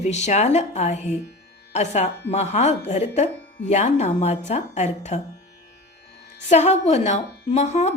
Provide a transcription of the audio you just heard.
विशाल आहे, असा महागर्त या नामाचा अर्थ. सहावं नाव.